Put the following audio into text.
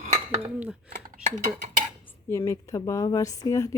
Koyalım da şurada yemek tabağı var siyah.